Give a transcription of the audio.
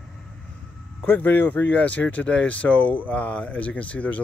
Quick video for you guys here today. So as you can see, there's a